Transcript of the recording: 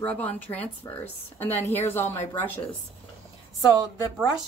Rub-on transfers. And then here's all my brushes. So the brush.